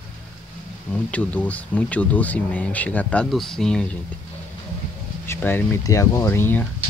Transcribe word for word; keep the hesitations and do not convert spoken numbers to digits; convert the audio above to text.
Muito doce, muito doce mesmo. Chega a tá docinha, gente. Experimentei agorinha.